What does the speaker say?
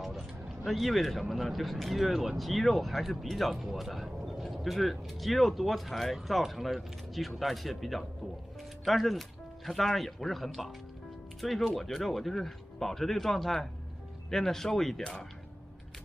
的。那意味着什么呢？就是意味着我肌肉还是比较多的，就是肌肉多才造成了基础代谢比较多，但是它当然也不是很饱，所以说我觉得我就是保持这个状态，练得瘦一点儿。